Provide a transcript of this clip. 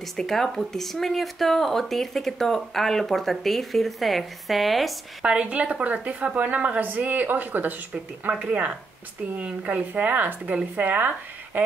Όπου τι σημαίνει αυτό; Ότι ήρθε και το άλλο πορτατίφ, ήρθε χθες. Παρήγγειλα τα πορτατίφ από ένα μαγαζί όχι κοντά στο σπίτι, μακριά, στην Καλλιθέα.